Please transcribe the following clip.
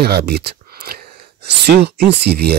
Rabbit sur une civière.